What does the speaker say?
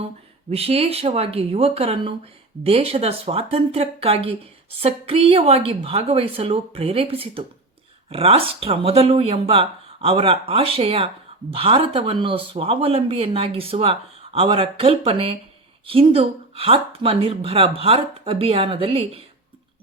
ವಿಶೇಷವಾಗಿ ಯುವಕರನ್ನು ದೇಶದ ಸ್ವಾತಂತ್ರ್ಯಕ್ಕಾಗಿ ಸಕ್ರಿಯವಾಗಿ ಭಾಗವಹಿಸಲು ಪ್ರೇರೇಪಿಸಿತು. ರಾಷ್ಟ್ರ ಮೊದಲು ಎಂಬ ಅವರ ಆಶಯ, ಭಾರತವನ್ನು ಸ್ವಾವಲಂಬಿಯನ್ನಾಗಿಸುವ ಅವರ ಕಲ್ಪನೆ ಇಂದು ಆತ್ಮನಿರ್ಭರ ಭಾರತ್ ಅಭಿಯಾನದಲ್ಲಿ.